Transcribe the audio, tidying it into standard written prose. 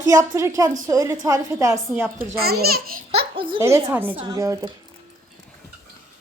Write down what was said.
Yaptırırken söyle, tarif edersin yaptıracağın yere. Bak uzun. Evet anneciğim, gördüm.